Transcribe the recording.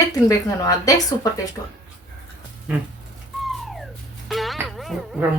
ತಿನ್ಬೇಕು ನಾನು, ಅದೇ ಸೂಪರ್ ಟೇಸ್ಟು.